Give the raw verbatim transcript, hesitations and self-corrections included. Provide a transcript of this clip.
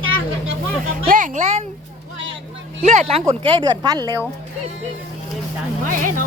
แรงเล่น เลือดหลังคนแก่เดือนพันเร็ว ไม่ให้น้อง.